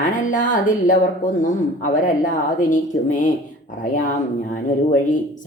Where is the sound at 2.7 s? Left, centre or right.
Left.